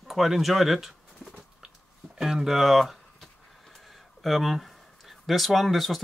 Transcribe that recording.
Quite enjoyed it. And this was